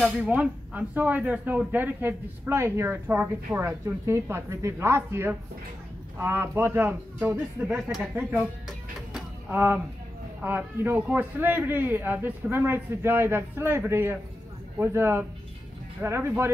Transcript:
Everyone, I'm sorry there's no dedicated display here at Target for Juneteenth like we did last year. So this is the best I can think of. You know, of course, slavery, this commemorates the day that slavery was, that everybody